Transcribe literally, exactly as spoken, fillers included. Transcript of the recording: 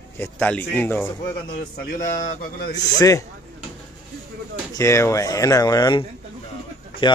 Que está lindo. Sí, eso fue cuando salió la Coca-Cola de litro. Sí. Qué buena, weón. Qué